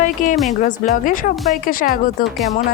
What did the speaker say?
সবাইকে মেঘরাজ ব্লগে সবাইকে স্বাগত। কেমন